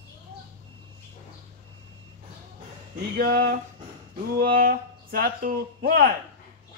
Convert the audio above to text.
3, 2, 1, mulai.